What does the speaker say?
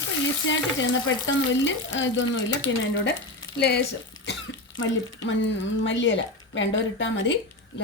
അപ്പോൾ ഈസിയായിട്ട് ചെയ്യുന്ന, പെട്ടെന്ന് വലിയ ഇതൊന്നുമില്ല. പിന്നെ അതിന്റെ കൂടെ ലേശം മല്ലിയില വേണ്ടവരിട്ടാൽ മതി.